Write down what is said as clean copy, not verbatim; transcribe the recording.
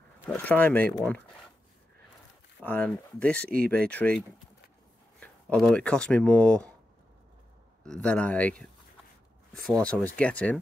Let's try and make one. And this eBay tree, although it cost me more than I thought I was getting,